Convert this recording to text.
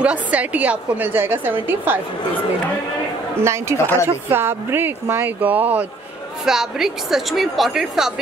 पूरा सेट ये आपको मिल जाएगा 75 रुपीज़ में। 95। अच्छा fabric, my God, fabric सच में इंपॉर्टेंट फैब्रिक।